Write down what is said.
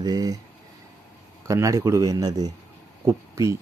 கண்ணாடி குடுவை என்னது? குப்பி.